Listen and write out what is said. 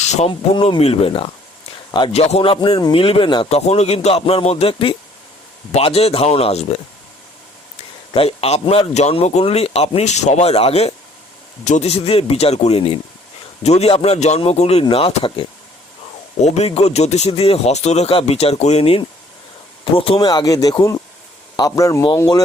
সম্পূর্ণ মিলবে না। আর যখন আপনার মিলবে না তখনও কিন্তু আপনার মধ্যে একটি বাজে ধারণা আসবে। তাই আপনার জন্মকুণ্ডলী আপনি সবার আগে জ্যোতিষী দিয়ে বিচার করিয়ে নিন। যদি আপনার জন্মকুণ্ডলী না থাকে, অভিজ্ঞ জ্যোতিষী দিয়ে হস্তরেখা বিচার করিয়ে নিন। প্রথমে আগে দেখুন আপনার মঙ্গলের।